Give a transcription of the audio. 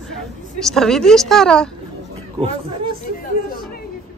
Šta vidiš, Tara?